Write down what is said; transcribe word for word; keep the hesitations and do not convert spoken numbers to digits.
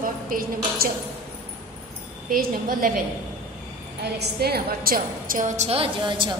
About page number ch, page number eleven. I will explain about ch, ch, ch, j, jh.